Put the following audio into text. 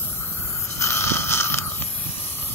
(no speech)